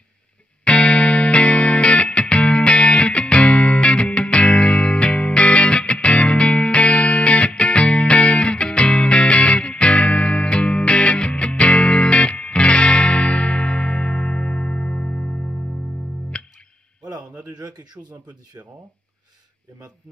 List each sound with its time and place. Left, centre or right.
0.7 s music: left